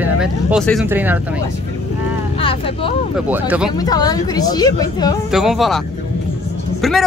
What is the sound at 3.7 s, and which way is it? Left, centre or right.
A woman's voice, centre.